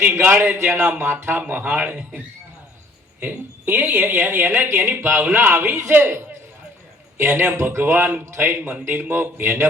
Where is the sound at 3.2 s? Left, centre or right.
Right.